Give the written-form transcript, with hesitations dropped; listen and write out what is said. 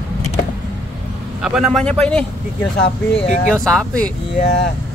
Apa namanya Pak ini? Kikil sapi ya. Kikil sapi. Iya.